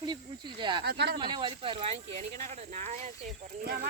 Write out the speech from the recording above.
புளி புடிச்சிக்கிட்டு அது மலே உதைப்பாரு, வாங்கிக்க. எனக்கு என்ன கிடையாது, நான் ஏன் செய்ய போறேன்?